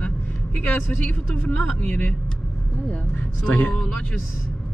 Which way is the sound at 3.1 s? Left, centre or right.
Left.